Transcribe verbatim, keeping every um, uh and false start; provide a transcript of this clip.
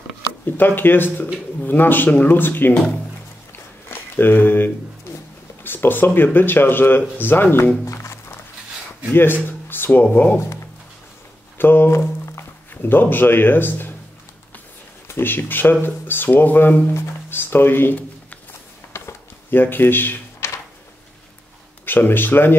I tak jest w naszym ludzkim y, sposobie bycia, że zanim jest słowo, to dobrze jest, jeśli przed słowem stoi jakieś przemyślenie.